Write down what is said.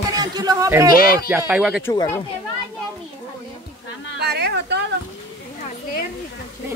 En vos, ya está igual que Chuga, ¿no? Parejo todo. Es alérgico.